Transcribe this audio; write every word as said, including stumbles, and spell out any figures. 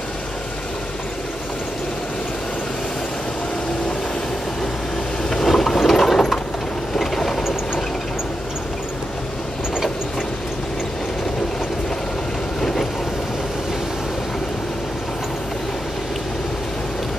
(no speech)